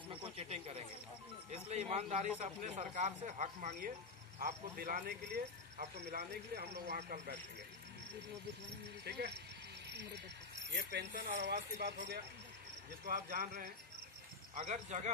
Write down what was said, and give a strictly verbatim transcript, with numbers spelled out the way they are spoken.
इसमें कोई चीटिंग करेंगे। इसलिए ईमानदारी से अपने सरकार से हक मांगिए, आपको दिलाने के लिए, आपको मिलाने के लिए हम लोग वहाँ कल बैठेंगे, ठीक है। ये पेंशन और आवास की बात हो गया जिसको आप जान रहे हैं। अगर जगह।